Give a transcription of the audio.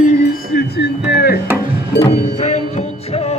있을진데 공산조차.